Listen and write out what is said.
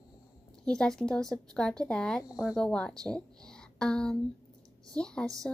You guys can go subscribe to that or go watch it. Yeah, so.